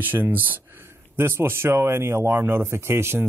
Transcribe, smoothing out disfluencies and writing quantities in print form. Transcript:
This will show any alarm notifications.